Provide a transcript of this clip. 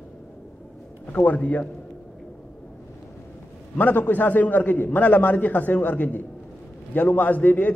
Akka wardiyyaa. Mana tokko isaa seenuun arge jee, mana lamaanitii kan seenuun arge jee. Jaluma as deebi'ee.